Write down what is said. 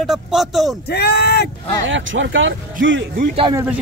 এটা পতন। এক সরকার দুই টাইমের বেশি।